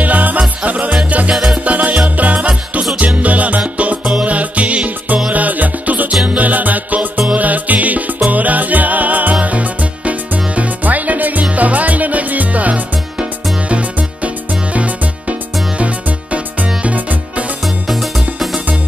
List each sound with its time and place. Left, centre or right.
0.0 s music: right
1.3 s music: centre
1.6 s music: right
4.0 s music: right
4.3 s music: right
17.8 s music: centre